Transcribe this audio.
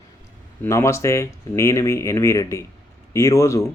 నమస్తే, నేను మీ ఎన్వి రెడ్డి. ఈరోజు.